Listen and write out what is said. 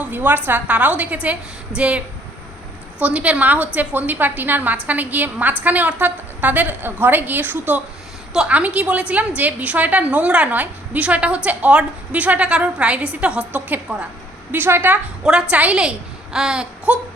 ভিউয়ার্সরা তারাও দেখেছে যে ফন্দীপের মা হচ্ছে ফন্দীপ আর টিনার মাঝখানে গিয়ে, মাঝখানে অর্থাৎ তাদের ঘরে গিয়ে শুতো। তো আমি কি বলেছিলাম যে বিষয়টা নোংরা নয়, বিষয়টা হচ্ছে অড, বিষয়টা কারোর প্রাইভেসিতে হস্তক্ষেপ করা, বিষয়টা ওরা চাইলেই খুব।